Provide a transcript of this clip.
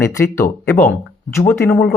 নেতৃত্ব এবং যুব তৃণমূল।